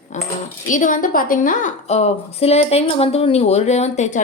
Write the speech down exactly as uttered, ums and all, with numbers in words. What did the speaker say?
இது வந்து பார்த்திங்கன்னா சில டைமில் வந்து நீங்கள் ஒரு டைம் தேய்ச்சா.